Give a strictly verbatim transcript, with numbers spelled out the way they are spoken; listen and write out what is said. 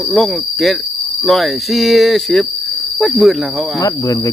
ลงเกตร้อยสี่สิบวัดบืนล่ะเขาว่า มัดเบือนก็